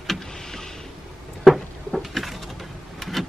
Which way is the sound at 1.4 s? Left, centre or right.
Centre.